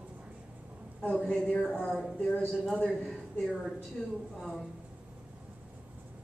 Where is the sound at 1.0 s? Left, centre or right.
Centre.